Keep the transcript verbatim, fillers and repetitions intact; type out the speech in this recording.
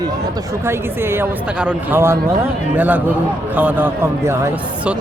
এত শুকাই গেছে, এই অবস্থা কারণ কি? খাওয়ার মেলা মেলা গরু খাওয়া দাওয়া কম দেওয়া হয়।